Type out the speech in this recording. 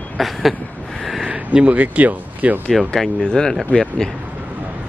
Nhưng mà cái kiểu cành này rất là đặc biệt nhỉ.